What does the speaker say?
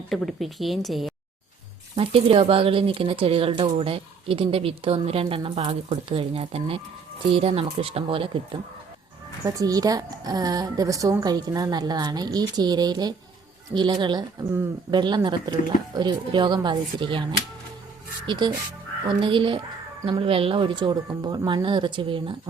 നട്ടുപിടിപ്പിക്കുകയും ചെയ്യാം. മറ്റ് ഗ്രോ ബാഗുകളിൽ നിൽക്കുന്ന ചെടികളുടെ കൂടെ ഇതിന്റെ വിത്ത് ഒന്ന് രണ്ടെണ്ണം പാകി കൊടുത്തു കഴിഞ്ഞാൽ തന്നെ ചീര നമുക്കിഷ്ടം പോലെ കിട്ടും. അപ്പോൾ ചീര ദിവസവും കഴിക്കുന്നത് നല്ലതാണ്. ഈ ചീരയിലെ ഇലകൾ വെള്ള നിറത്തിലുള്ള ഒരു രോഗം ബാധിച്ചിരിക്കുകയാണ്. ഇത് ഒന്നുകിൽ നമ്മൾ വെള്ളം ഒഴിച്ചു കൊടുക്കുമ്പോൾ മണ്ണ് തെറിച്ച് വീണ്.